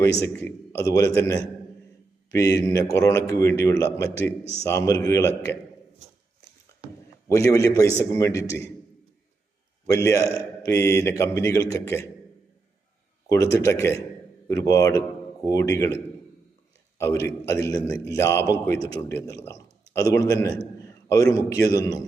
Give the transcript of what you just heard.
പൈസക്ക്, അതുപോലെ തന്നെ പിന്നെ കൊറോണയ്ക്ക് വേണ്ടിയുള്ള മറ്റ് സാമഗ്രികളൊക്കെ വലിയ വലിയ പൈസക്കും വേണ്ടിയിട്ട് വലിയ പിന്നെ കമ്പനികൾക്കൊക്കെ കൊടുത്തിട്ടൊക്കെ ഒരുപാട് കോടികൾ അവർ അതിൽ നിന്ന് ലാഭം കൊയ്തിട്ടുണ്ട് എന്നുള്ളതാണ്. അതുകൊണ്ട് തന്നെ അവർ മുക്കിയതൊന്നും.